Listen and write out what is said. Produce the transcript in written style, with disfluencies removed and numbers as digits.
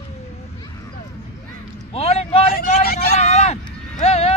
Bowling bowling bowling. அதான்.